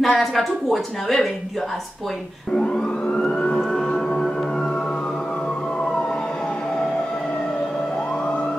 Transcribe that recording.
Na anataka tu kuwatch na wewe ndio aspoil.